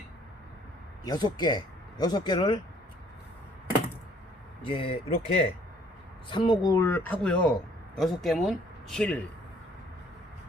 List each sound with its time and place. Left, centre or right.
1.0 s speech: centre
4.6 s speech: left; by 9.2 s centre